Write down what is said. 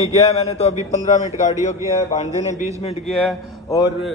किया है मैंने तो अभी 15 मिनट कार्डियो किया है, भांजे ने 20 मिनट किया है और।